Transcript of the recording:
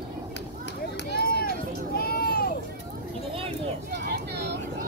On the line more.